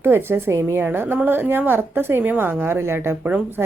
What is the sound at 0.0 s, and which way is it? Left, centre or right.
Speech, right.